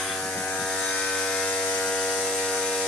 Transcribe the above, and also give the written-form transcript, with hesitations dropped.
(no speech)